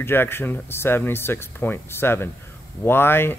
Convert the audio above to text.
Rejection 76.7. Why?